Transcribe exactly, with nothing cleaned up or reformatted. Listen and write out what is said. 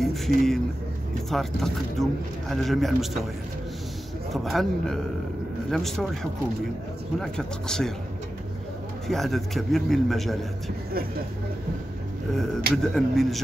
في إطار التقدم على جميع المستويات. طبعا على مستوى الحكومي هناك تقصير في عدد كبير من المجالات، بدءا من.